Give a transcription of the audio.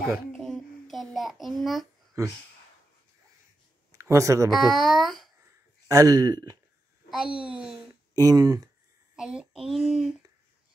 كلا إن. وين صرت أبو بكر؟ ال. ال. إن. الإن.